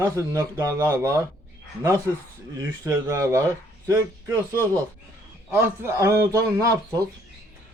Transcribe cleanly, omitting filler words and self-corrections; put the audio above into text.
Nasıl noktalar var, nasıl yükselişler var, size göstereceğiz. Aslında Anadolu'da ne yapacağız?